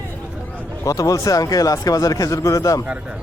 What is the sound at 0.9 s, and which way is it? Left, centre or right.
Speech, left.